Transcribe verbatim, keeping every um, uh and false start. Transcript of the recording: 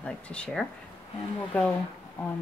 I'd like to share, and we'll go on.